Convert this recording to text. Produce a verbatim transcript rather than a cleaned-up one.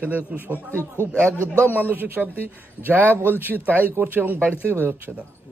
ছেলে খুব সত্যি খুব একদম মানসিক শান্তি, যা বলছি তাই করছে এবং বাড়ি থেকে বেরোচ্ছে না।